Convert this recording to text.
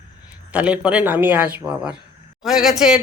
তাহলে এরপরে নামিয়ে আসবো আবার। হয়ে গেছে।